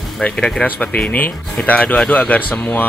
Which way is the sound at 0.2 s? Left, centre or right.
Left.